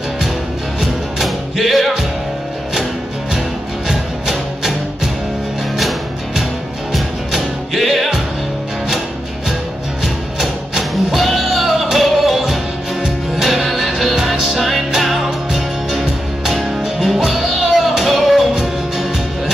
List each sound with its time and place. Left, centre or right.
0.7 s music: centre
3.3 s music: centre
10.0 s music: centre